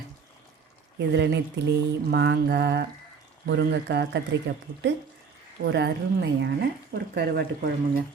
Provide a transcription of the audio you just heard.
இதில் நெத்திலி, மாங்காய், முருங்கைக்காய், கத்திரிக்காய் போட்டு ஒரு அருமையான ஒரு கருவாட்டு குழம்புங்க.